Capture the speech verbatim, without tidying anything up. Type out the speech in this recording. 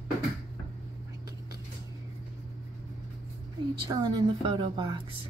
Hi, Kiki. Are you chilling in the photo box?